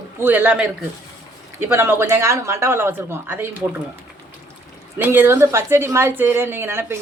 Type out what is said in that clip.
உப்பு எல்லாமே இருக்குது. இப்போ நம்ம கொஞ்சம் காலம் மண்டவெல்லம் வச்சுருக்கோம், அதையும் போட்டுருவோம். நீங்கள் இது வந்து பச்சடி மாதிரி செய்கிறேன்னு நீங்கள் நினைப்பீங்க.